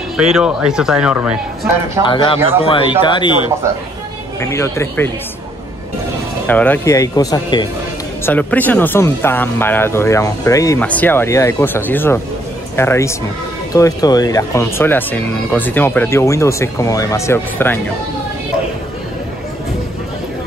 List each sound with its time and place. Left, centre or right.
0.2 s speech: centre
2.0 s speech: centre
6.4 s speech: centre